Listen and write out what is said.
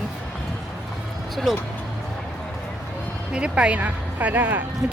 สรุป ไม่ได้ไปนะพาด้า